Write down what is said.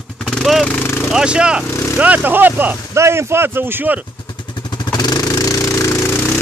Bă, așa, gata, hopa, dai în față, ușor.